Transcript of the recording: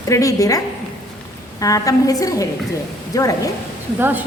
Ready ಇದ್ದೀರಾ? ತಮ್ಮ ಹೆಸರು ಹೇಳಿ ಜೋರಾಗಿ. ಸುಧಾ.